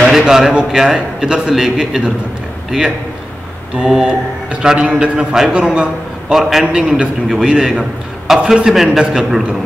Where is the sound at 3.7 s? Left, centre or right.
Centre.